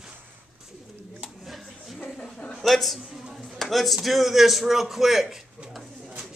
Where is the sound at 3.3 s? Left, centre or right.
Centre.